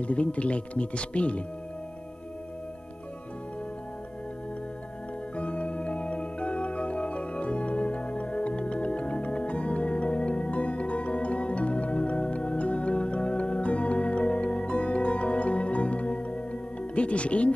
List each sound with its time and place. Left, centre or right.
0.0 s speech: left
5.3 s music: left